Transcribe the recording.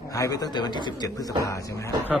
หายไปตั้งแต่วันที่ 17 พฤษภาใช่ไหมฮะ ครับ